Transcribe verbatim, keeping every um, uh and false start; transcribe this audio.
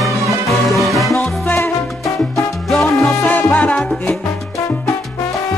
Yo no sé, yo no sé para qué.